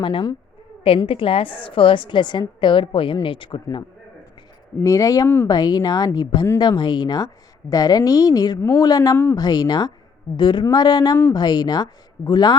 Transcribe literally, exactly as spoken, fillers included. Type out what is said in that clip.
మనం tenth class first lesson third poem నేర్చుకుంటున్నాం. నిరయంబైన నిబంధమైన ధరణి నిర్మూలనంబైన దుర్మరణంబైన గులా.